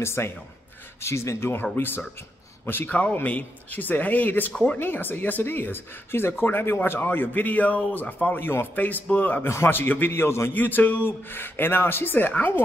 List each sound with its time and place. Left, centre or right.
0.0 s speech: left
10.5 s speech: left